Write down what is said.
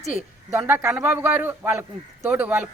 దొండ కన్నబాబు గారు వాళ్ళ తోడు వాళ్ళ.